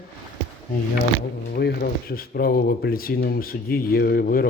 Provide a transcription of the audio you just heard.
Я виграв цю справу в апеляційному суді, є вирок.